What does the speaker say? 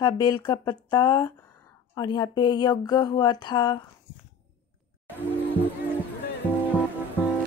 Bell का पत्ता और यहाँ पे यज्ञ हुआ था।